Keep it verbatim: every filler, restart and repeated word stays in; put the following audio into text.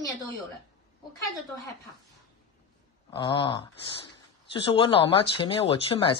面都有了，我看着都害怕。哦，就是我老妈前面我去买。